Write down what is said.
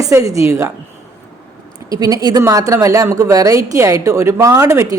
Message ചെയ്യുക. പിന്നെ ഇത് മാത്രമല്ല, നമുക്ക് വെറൈറ്റി ആയിട്ട് ഒരുപാട് മെറ്റീരിയൽ.